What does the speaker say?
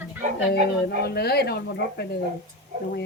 เออนอนเลย นอนบนรถไปเลยน้องแอน